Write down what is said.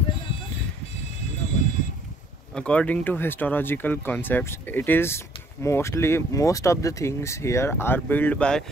According to historical concepts, it is most of the things here are built by